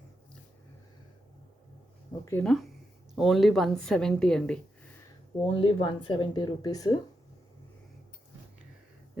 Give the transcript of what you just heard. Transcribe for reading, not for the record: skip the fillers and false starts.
ఓకేనా? ఓన్లీ 170 అండి, only 170 rupees.